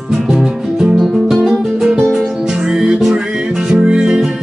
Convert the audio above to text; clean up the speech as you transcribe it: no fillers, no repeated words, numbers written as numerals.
Tree, tree, tree.